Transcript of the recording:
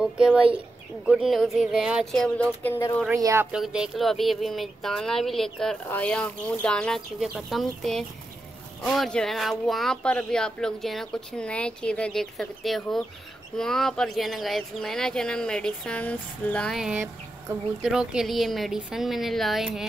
Okay भाई, good news है आज के व्लॉग के अंदर हो रही है, आप लोग देख लो। अभी अभी मैं दाना भी लेकर आया हूँ, दाना क्योंकि ख़त्म थे। और जो है ना वहाँ पर भी आप लोग जो है ना कुछ नए चीज़ें देख सकते हो। वहाँ पर जो है ना गाइस मैंने जो है ना मेडिसन्स लाए हैं, कबूतरों के लिए मेडिसन मैंने लाए हैं।